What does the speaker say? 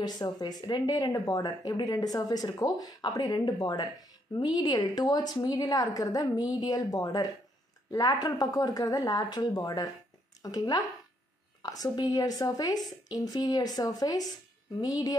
Surface. ரெண்டே ரெண்டு border. எப்படி ரெண்டு சர்ஃபேஸ் இருக்கோ அப்படி ரெண்டு border. Medial towards மீடியலாக இருக்கிறத medial border, lateral பக்கம் இருக்கிறத லேட்ரல் பார்டர். ஓகேங்களா? Superior surface, inferior surface, medial.